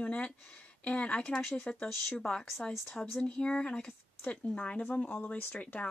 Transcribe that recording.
Unit, and I can actually fit those shoebox size tubs in here, and I could fit 9 of them all the way straight down.